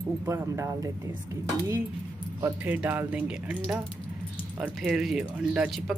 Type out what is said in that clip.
ऊपर हम डाल देते हैं इसकी घी और फिर डाल देंगे अंडा और फिर ये अंडा चिपक।